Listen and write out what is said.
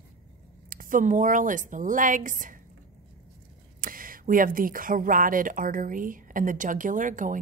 Femoral is the legs. We have the carotid artery and the jugular going